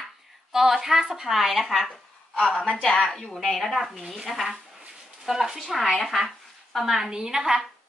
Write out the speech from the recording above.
ก็ถ้าสะพายนะคะ มันจะอยู่ในระดับนี้นะคะ สำหรับผู้ชายนะคะ ประมาณนี้นะคะ